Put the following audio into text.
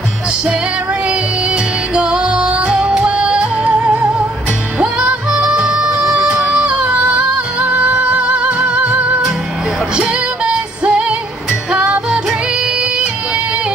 Sharing all the world. You may say I'm a dreamer.